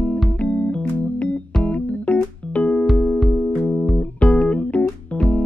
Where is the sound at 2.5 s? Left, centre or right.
Left.